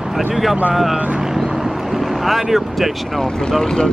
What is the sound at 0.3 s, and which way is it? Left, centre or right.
Speech, centre.